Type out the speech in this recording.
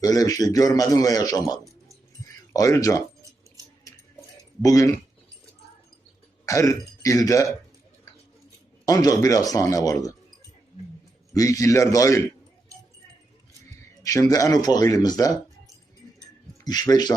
Böyle bir şey görmedim ve yaşamadım. Ayrıca bugün her ilde ancak bir hastane vardı. Büyük iller dahil. Şimdi en ufak ilimizde 3-5 tane.